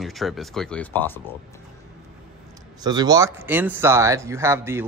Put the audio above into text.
Your trip as quickly as possible. So as we walk inside, you have the